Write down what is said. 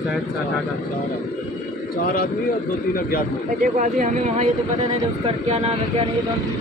शायद 7-8 4 आदमी और 2-3 अज्ञात। देखो अभी हमें वहाँ ये तो पता नहीं था उसका क्या नाम है क्या नहीं, तो हम।